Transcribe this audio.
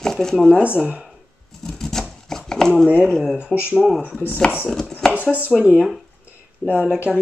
Complètement naze. Non mais elle, franchement, faut qu'elle se fasse soigner. Hein. La.